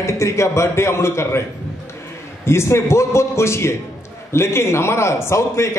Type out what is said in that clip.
33 का बर्थडे हम लोग कर रहे हैं, इसमें बहुत बहुत खुशी है। लेकिन हमारा साउथ में एक